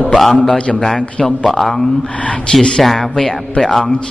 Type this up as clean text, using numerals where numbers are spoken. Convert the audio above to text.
ព្រះអង្គដ៏ចម្រើនខ្ញុំព្រះអង្គជាសាវកព្រះអង្គ។